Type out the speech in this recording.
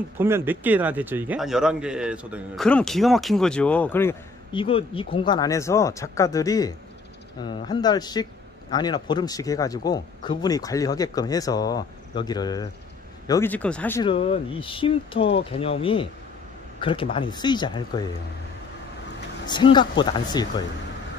보면 몇 개나 되죠, 이게? 한 11개 소등. 그럼 기가 막힌 거죠. 그러니까 이거 이 공간 안에서 작가들이 한 달씩 아니나 보름씩 해가지고 그분이 관리하게끔 해서 여기 지금 사실은 이 쉼터 개념이 그렇게 많이 쓰이지 않을 거예요. 생각보다 안 쓰일 거예요.